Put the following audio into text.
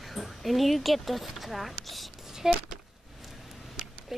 And you get the scratch kit.